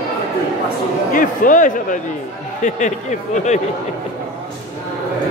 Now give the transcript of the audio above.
Que foi, Sobradinho? Que foi?